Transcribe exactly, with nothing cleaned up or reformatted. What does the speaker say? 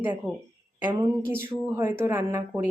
দেখো, এমন কিছু হয়তো রান্না করি।